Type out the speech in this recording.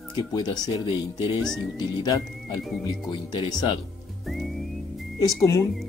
que pueda ser de interés y utilidad al público interesado. Es común